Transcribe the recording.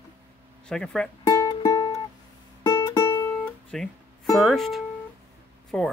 Second fret. See? First, fourth.